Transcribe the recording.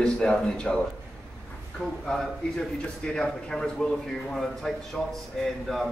Best out in each other. Cool. Easier if you just stare down for the cameras, Will, if you want to take the shots, and